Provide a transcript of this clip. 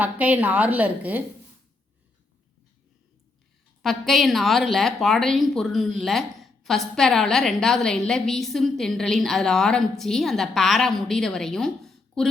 பக்க எண் 6ல் இருக்குது. பக்க எண் 6ல் பாடலின் பொருளில் ஃபஸ்ட் பேராவில் ரெண்டாவது லைனில் வீசும் தென்றலின் அதில் ஆரம்பித்து அந்த பேரா முடிகிற வரையும்.